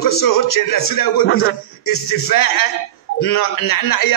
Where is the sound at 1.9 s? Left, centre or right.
Left.